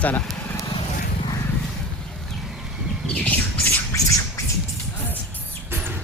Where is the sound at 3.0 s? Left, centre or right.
Centre.